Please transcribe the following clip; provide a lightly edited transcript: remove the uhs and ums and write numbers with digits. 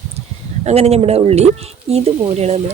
അങ്ങനെ നമ്മുടെ ഉള്ളി ഇതുപോലെയാണ് നമ്മൾ.